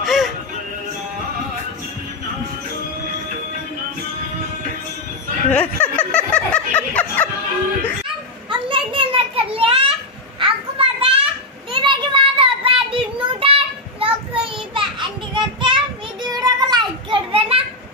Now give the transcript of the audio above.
हमने डिनर कर लिया है। आपको पता है डिनर के बाद होता है डिनर टाइम। लोग को यहीं पे एंड करते हैं। वीडियो को लाइक कर देना।